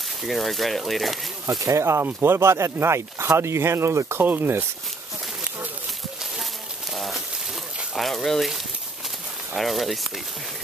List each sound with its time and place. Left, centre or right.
0.2 s speech: centre
1.6 s speech: right
4.2 s speech: right
7.0 s a sound: centre
7.9 s speech: centre
9.6 s speech: centre